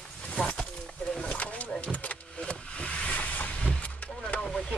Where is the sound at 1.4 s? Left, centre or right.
Left.